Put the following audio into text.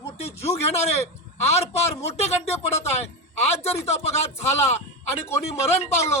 मोठे जीव घेणारे आरपार मोठे खड्डे पडत आहे. आज जर इथं अपघात झाला आणि कोणी मरण पावलं.